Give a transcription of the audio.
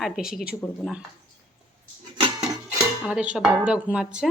আর বেশি কিছু করব না। আমাদের সব বাবুরা ঘুমাচ্ছে।